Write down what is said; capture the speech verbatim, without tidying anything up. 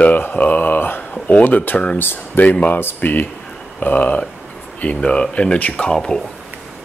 Uh, all the terms, they must be uh, in the energy couple.